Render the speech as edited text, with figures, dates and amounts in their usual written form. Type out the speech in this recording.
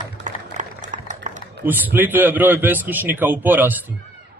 U Splitu je broj beskućnika u porastu.